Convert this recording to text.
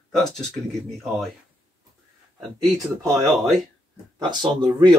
That's just going to give me I. And e to the pi I, that's on the real